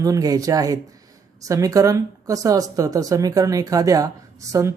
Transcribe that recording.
घ्यायचे आहेत. समीकरण कसं असतं? तर समीकरण एखाद्या.